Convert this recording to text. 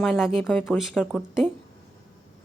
লাগে এভাবে পরিষ্কার করতে।